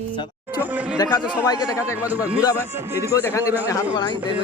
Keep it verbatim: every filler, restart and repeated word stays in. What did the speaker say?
দেখাচ্ছে সবাইকে, দেখাচ্ছে, একবার দুবার ঘুরাবে, এদিকেও দেখান দেবে, আমি হাত বাড়াই।